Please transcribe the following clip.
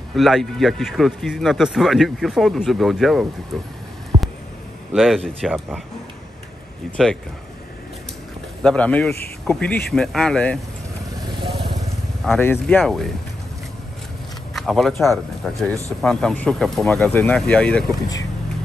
Live jakiś krótki na testowanie mikrofonu, żeby on działał tylko. Leży ciapa i czeka. Dobra, my już kupiliśmy, ale jest biały. A wolę czarny, także jeszcze pan tam szuka po magazynach, ja idę kupić.